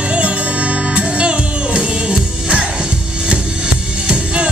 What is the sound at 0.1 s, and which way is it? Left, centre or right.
Music, right.